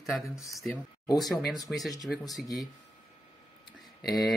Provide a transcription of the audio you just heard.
Está dentro do sistema, ou se ao menos com isso a gente vai conseguir.